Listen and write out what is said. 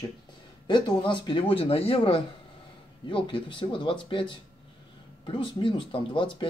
Это у нас в переводе на евро, елки, это всего 25, плюс-минус там 25.